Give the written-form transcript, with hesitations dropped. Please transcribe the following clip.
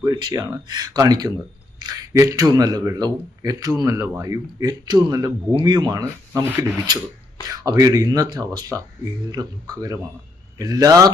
ഉപേക്ഷയാണ് കാണിക്കുന്നത്. ഏറ്റവും നല്ല വെള്ളവും ഏറ്റവും നല്ല വായുവും ഏറ്റവും നല്ല ഭൂമിയുമാണ് നമുക്ക് ലഭിച്ചത്. അവയുടെ ഇന്നത്തെ അവസ്ഥ ഏറെ ദുഃഖകരമാണ്. എല്ലാ